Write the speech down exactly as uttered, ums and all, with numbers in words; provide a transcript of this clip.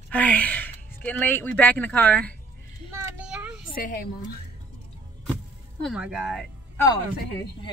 All right, it's getting late. We back in the car. Mommy, I Say hey, Mom. Oh my God. Oh, say hey.